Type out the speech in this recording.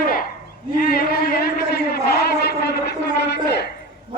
ఈ 20 ఏళ్ళుగా ఈ మహాభారతాన్ని పెడుతున్నారంటే.